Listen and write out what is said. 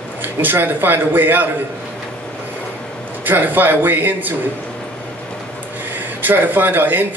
And trying to find a way out of it. Trying to find a way into it. Trying to find our end.